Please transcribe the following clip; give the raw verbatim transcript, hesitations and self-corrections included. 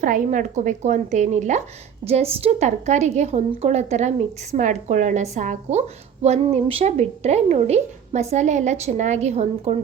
Fry ಮಾಡ್ಕೋಬೇಕು ಅಂತೇನಿಲ್ಲ, just ತರಕಾರಿಗೆ ಹೊಂದ್ಕೊಳ್ಳೋ ಥರ ಮಿಕ್ಸ್ ಮಾಡ್ಕೊಳ್ಳೋಣ ಸಾಕು. ಒಂದು ನಿಮಿಷ ಬಿಟ್ಟರೆ ನೋಡಿ ಮಸಾಲೆ ಎಲ್ಲ ಚೆನ್ನಾಗಿ ಹೊಂದ್ಕೊಂಡು.